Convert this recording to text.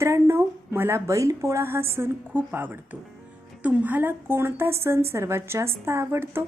मित्रांनो, मला बैलपोळा हा सण खूप आवडतो. तुम्हाला कोणता सण सर्वात जास्त आवडतो?